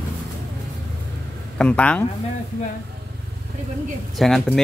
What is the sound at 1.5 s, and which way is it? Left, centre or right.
Speech, centre.